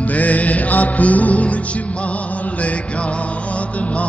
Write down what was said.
De atunci m-a legat, m-a